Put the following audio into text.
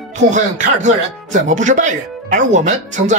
痛恨凯尔特人，怎么不是拜仁？而我们曾在。